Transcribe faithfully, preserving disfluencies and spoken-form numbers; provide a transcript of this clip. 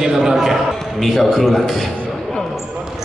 Na bramkę. Michał Królak.